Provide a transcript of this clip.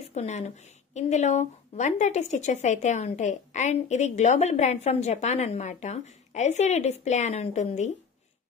తీసుకున్నాను. ఇందులో 130 స్టిచెస్ అయితే ఉంటాయి. అండ్ ఇది global brand from Japan అనమాట. LCD display అని ఉంటుంది.